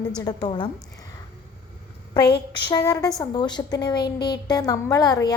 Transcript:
സംബന്ധിച്ചിടത്തോളം പ്രേക്ഷകരുടെ സന്തോഷത്തിന് വേണ്ടിയിട്ട്.